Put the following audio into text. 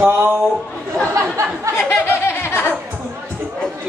Kaw.